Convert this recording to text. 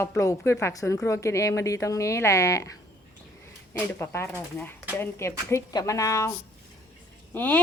ปลูกพืชผักสวนครัวกินเองมาดีตรงนี้แหละ นี่ดูป้าป้าเรานะเดินเก็บพริกกับมะนาว นี่